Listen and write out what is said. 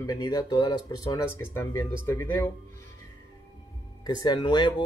Bienvenida a todas las personas que están viendo este video, que sea nuevo.